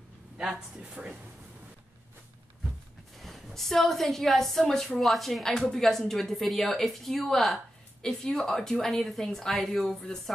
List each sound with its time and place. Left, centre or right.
0.8 s speech: centre
3.2 s a woman's voice: centre